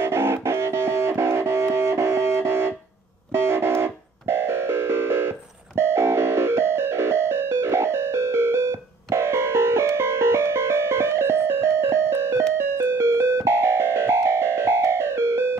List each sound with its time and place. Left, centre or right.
0.0 s music: right